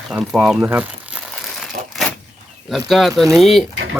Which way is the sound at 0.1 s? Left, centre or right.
Centre.